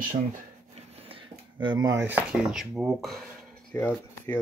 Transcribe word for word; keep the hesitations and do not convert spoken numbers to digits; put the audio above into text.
Uh, my sketchbook, Theodore.